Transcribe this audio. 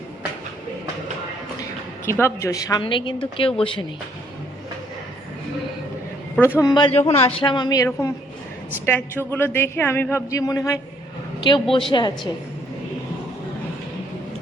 কি ভাবছো, সামনে কিন্তু কেউ বসে নেই। প্রথমবার যখন আসলাম আমি এরকম স্ট্যাচুগুলো দেখে আমি ভাবছি মনে হয় কেউ বসে আছে।